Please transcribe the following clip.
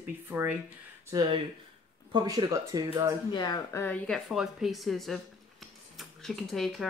Be free, so probably should have got two though. Yeah, you get 5 pieces of chicken tikka.